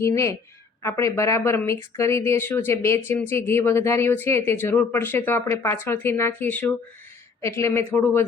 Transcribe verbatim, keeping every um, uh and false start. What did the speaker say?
ઘીને આપણે બરાબર મિક્સ કરી દઈશું. જે બે ચમચી ઘી વધાર્યું છે તે જરૂર પડશે તો આપણે પાછળથી નાખીશું, એટલે મેં થોડું.